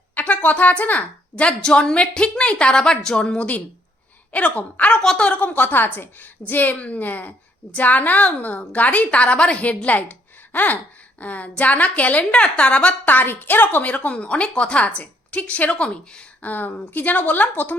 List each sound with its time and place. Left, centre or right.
0.1 s a woman's voice: left
4.9 s a woman's voice: left
12.9 s a woman's voice: left
13.8 s a woman's voice: left
16.4 s a woman's voice: left